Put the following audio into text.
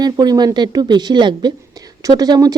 পরিমাণটা একটু বেশি লাগবে। ছোটো চামচে।